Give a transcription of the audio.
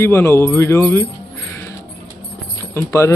কি বানাবো ভিডিও আমি?